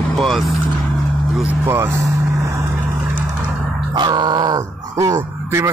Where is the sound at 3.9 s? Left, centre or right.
Right.